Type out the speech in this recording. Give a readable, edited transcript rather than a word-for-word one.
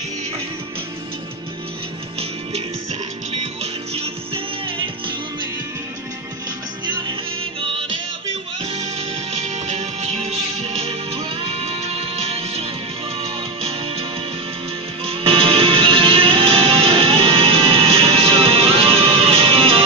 Exactly what you say to me. I still hang on every word. And you said rise above.